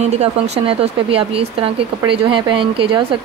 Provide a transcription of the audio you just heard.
मेहंदी का फंक्शन है तो उस पर भी आप ये इस तरह के कपड़े जो हैं पहन के जा सकते।